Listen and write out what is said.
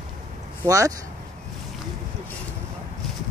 What?